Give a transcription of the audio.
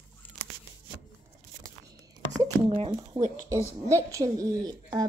Sitting room, which is literally a